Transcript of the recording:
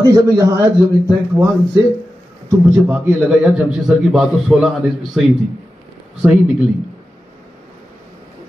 जब मैं यहाँ आया, जब इंटरेक्ट हुआ इनसे, तो मुझे वाकई लगा यार जमशेद सर की बात तो 16 आने सही थी, सही निकली।